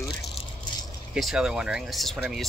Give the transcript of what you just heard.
In case y'all are wondering, this is what I'm using.